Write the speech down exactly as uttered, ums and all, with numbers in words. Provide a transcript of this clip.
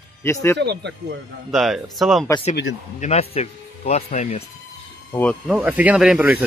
Если в целом такое, да. Да, в целом, спасибо, Династия, классное место. Вот, ну, офигенно время провели.